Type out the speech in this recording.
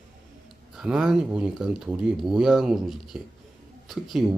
가만히 보니까 돌이 모양으로 이렇게, 특히 이